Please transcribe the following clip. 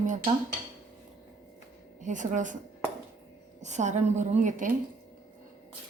मी आता हे सगळं सारण भरून घेते.